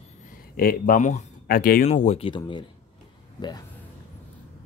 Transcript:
Vamos, aquí hay unos huequitos, miren. Vea.